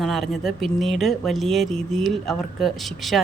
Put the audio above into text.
അറിഞ്ഞത്. പിന്നീട് വലിയ രീതിയിൽ അവർക്ക് ശിക്ഷ.